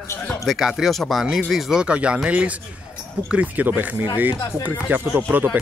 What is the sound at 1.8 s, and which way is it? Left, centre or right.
Speech, centre.